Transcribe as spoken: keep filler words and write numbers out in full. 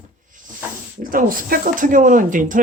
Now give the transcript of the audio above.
일단 뭐 스펙 같은 경우는 이제 인터넷.